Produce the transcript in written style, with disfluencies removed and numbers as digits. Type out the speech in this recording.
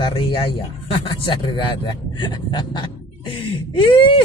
Sariaya. Sariaya.